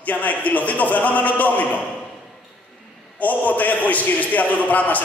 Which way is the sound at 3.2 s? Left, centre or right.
Left.